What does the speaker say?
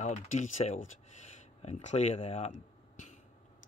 How detailed and clear they are.